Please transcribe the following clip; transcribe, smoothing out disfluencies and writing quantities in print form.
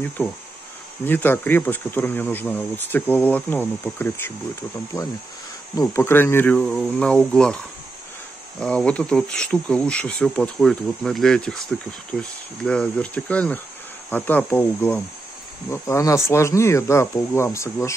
Не то. Не та крепость, которая мне нужна. Вот стекловолокно, оно покрепче будет в этом плане. Ну, по крайней мере, на углах. А вот эта вот штука лучше всего подходит вот для этих стыков. То есть для вертикальных, а та по углам. Она сложнее, да, по углам соглашусь.